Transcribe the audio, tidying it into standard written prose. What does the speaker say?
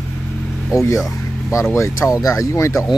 Oh yeah, by the way, tall guy, you ain't the